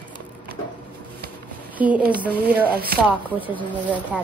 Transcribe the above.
He is the leader of SOC, which is another academy.